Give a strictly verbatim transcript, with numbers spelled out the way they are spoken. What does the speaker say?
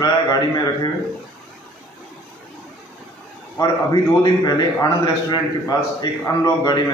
गाड़ी में रखे हुए और अभी दो दिन पहले आनंद रेस्टोरेंट के पास एक अनलॉक गाड़ी में।